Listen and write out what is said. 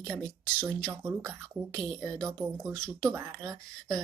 Che ha messo in gioco Lukaku che dopo un consulto VAR.